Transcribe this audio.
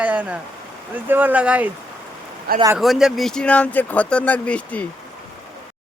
যায় না, বুঝতে পারলা গাইজ? আর এখন যে বৃষ্টি নামছে, খতরনাক বৃষ্টি।